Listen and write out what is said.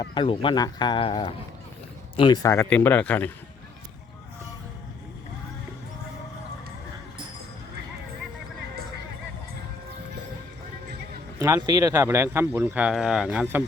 มาลูกมานะค่ะ อันนี้สาก็เต็มไปแล้วค่ะนี่ งานฟรีเลยค่ะ แมลงทำบุญค่ะ งานทำ